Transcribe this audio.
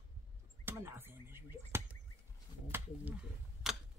من نعسيمش بجا.